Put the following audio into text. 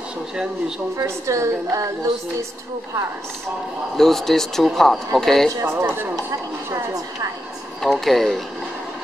首先，你松 First, loose these two parts. Loose these two parts, okay. Adjust the cutting pad height. Okay.